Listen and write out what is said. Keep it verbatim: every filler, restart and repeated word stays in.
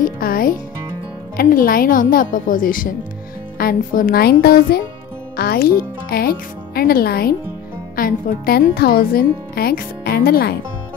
I and a line on the upper position, and for nine thousand I, X and a line, and for ten thousand X and a line.